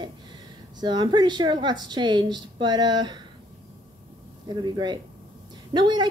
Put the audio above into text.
So I'm pretty sure a lot's changed, but it'll be great. No, wait, I